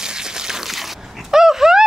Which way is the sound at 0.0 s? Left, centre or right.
Centre.